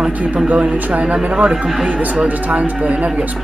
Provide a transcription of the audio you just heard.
Want to keep on going and trying. I mean, I've already completed this loads of times, but it never gets